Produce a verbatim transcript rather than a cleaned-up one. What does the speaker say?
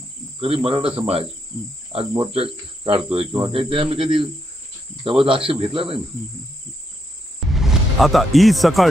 कधी मराठा समाज आज मोर्चा काढतोय किंवा काही, ते आम्ही कधी त्याबद्दल आक्षेप घेतला नाही ना. आता ई सकाळ.